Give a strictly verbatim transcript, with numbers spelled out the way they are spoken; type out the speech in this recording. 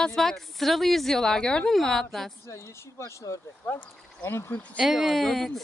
Bak sıralı yüzüyorlar, gördün mü Atlas? Çok güzel yeşil başlı ördek bak. Onun türküsü de var, gördün mü? Evet.